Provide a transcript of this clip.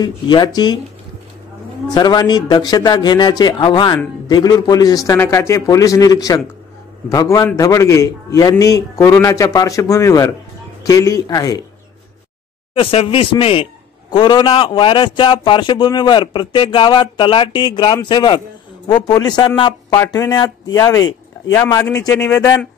याची सर्वांनी दक्षता घेण्याचे आवाहन देगलूर पोलीस स्थानकाचे पोलीस निरीक्षक भगवान धबडगे यांनी कोरोनाच्या पार्श्वभूमीवर केली आहे. 26 मे कोरोना व्हायरसच्या पार्श्वभूमीवर प्रत्येक गावात तलाठी, ग्रामसेवक व पोलिसांना पाठविण्यात यावे या मागणीचे निवेदन.